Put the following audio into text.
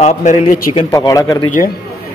आप मेरे लिए चिकन पकौड़ा कर दीजिए।